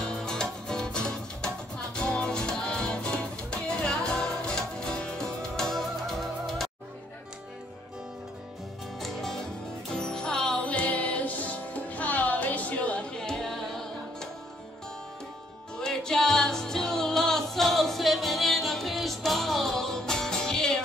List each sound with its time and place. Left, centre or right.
0.0 s music: centre
9.0 s music: centre
13.2 s music: centre
15.8 s music: centre